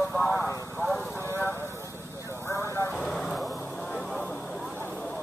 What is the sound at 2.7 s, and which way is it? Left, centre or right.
Vehicle, left.